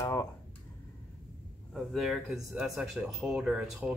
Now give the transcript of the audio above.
Out of there, because that's actually a holder. It's holding.